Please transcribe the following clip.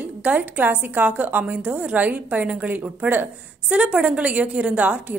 Cult கிளாசிக்காக அமைந்த ரயில் பயணங்களில் உட்பட சில படங்களை இயக்கியிருந்தார் டி.